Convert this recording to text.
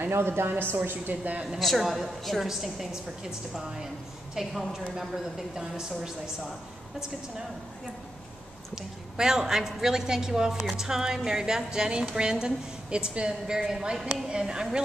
I know the dinosaurs, you did that, and they had a lot of interesting things for kids to buy and take home to remember the big dinosaurs they saw. That's good to know. Yeah. Thank you. Well, I really thank you all for your time, Marybeth, Jenny, Brandon. It's been very enlightening, and I'm really